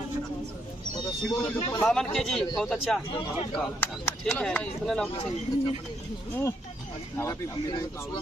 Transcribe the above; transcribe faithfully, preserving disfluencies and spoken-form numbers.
बावन के जी, बहुत अच्छा, ठीक है, इतना ना चाहिए।